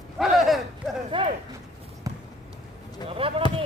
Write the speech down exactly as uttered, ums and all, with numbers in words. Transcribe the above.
Berapa lagi?